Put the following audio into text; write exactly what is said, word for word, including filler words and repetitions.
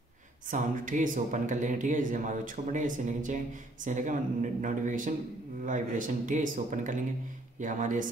Sound, ठीक है, इसे ओपन कर लेंगे, ठीक है। इसे हमारे उसको पड़ेगा, इसे नीचे इसे लेकर नोटिफिकेशन वाइब्रेशन, ठीक है, इसे ओपन कर लेंगे। ये हमारे।